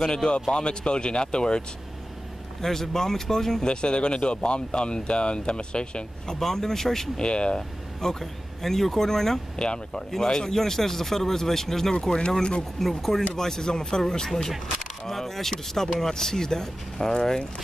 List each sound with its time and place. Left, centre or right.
0.0 s speech: left
2.6 s speech: centre
3.6 s speech: left
6.4 s speech: centre
7.2 s speech: left
8.0 s speech: centre
9.6 s speech: left
12.8 s speech: centre
13.3 s speech: centre